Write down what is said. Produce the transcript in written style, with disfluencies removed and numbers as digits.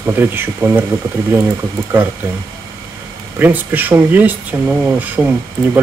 Смотреть еще по энергопотреблению как бы карты. В принципе, шум есть, но шум небольшой.